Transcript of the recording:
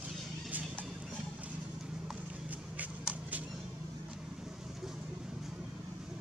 (no speech)